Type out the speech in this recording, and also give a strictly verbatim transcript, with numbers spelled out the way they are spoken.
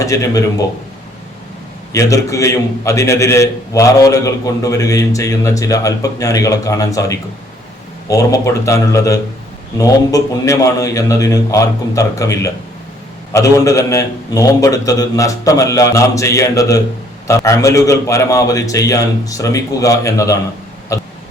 സാഹചര്യം വരുമ്പോൾ എതിർക്കുകയും അതിനെതിരെ വാറോലകൾ കൊണ്ടുവരികയും ചെയ്യുന്ന ചില അല്പജ്ഞാനികളെ കാണാൻ സാധിക്കും. ഓർമ്മപ്പെടുത്താനുള്ളത്, നോമ്പ് പുണ്യമാണ് എന്നതിന് ആർക്കും തർക്കമില്ല. അതുകൊണ്ട് തന്നെ നോമ്പെടുത്തത് നഷ്ടമല്ല. നാം ചെയ്യേണ്ടത് അമലുകൾ പരമാവധി ചെയ്യാൻ ശ്രമിക്കുക എന്നതാണ്.